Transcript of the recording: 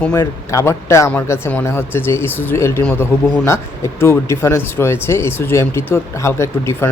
ফোমের কাভারটা আমার কাছে মনে হচ্ছে যে ইসুজু এলটির মতো হুবহু না, একটু ডিফারেন্স রয়েছে। ইসুজু এমটি তো হালকা একটু ডিফারেন্স।